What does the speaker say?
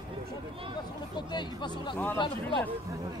Il va sur le côté, il va sur le flanc.